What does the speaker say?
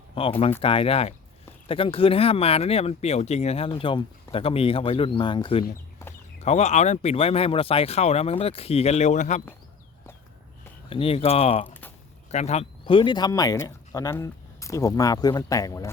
มาออกกำลังกายได้ แต่กลางคืนห้ามมานะเนี่ยมันเปลี่ยวจริงนะครับท่านผู้ชม แต่ก็มีครับวัยรุ่นมากลางคืนเนี่ย เขาก็เอานั่นปิดไว้ไม่ให้มอเตอร์ไซค์เข้านะมันก็ไม่จะขี่กันเร็วนะครับ อันนี้ก็ การทำพื้นที่ทำใหม่เนี่ย ตอนนั้นที่ผมมาพื้นมันแตกหมดแล้ว